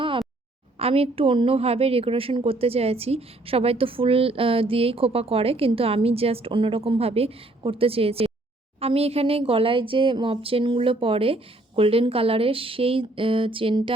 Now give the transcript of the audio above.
আমি একটু অন্যভাবে ডেকোরেশন করতে চাইছি। সবাই তো ফুল দিয়েই খোপা করে, কিন্তু আমি জাস্ট অন্যরকমভাবে করতে চেয়েছি। আমি এখানে গলায় যে মপ চেনগুলো পরে গোল্ডেন কালারের, সেই চেনটা।